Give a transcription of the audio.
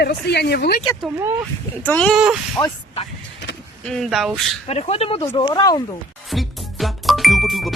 Розстояння велике, тому Тому ось так. Да уж. Переходимо до другого раунду. Flip, flap, duber duber.